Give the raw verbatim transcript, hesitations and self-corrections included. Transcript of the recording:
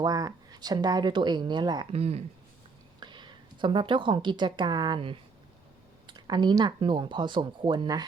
ว่าฉันได้ด้วยตัวเองเนี่ยแหละ อืม สำหรับเจ้าของกิจการ อันนี้หนักหน่วงพอสมควรนะ